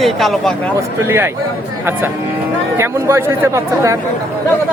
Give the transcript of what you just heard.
এই কালো পাকড়া। অস্ট্রেলিয়ায়। আচ্ছা, কেমন বয়স হয়েছে বাচ্চাটার?